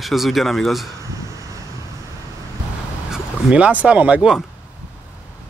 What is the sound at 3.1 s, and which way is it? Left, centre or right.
Speech, centre.